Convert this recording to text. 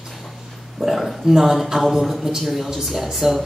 whatever, non-album material just yet. So